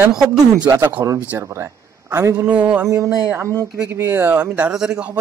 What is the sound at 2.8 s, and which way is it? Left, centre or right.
Speech, right.